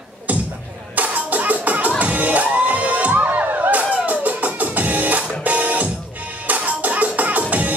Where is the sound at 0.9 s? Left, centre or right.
Right.